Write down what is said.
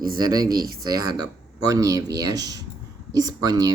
I z Rygi chcę jechać do Poniewież i z Poniewiesz.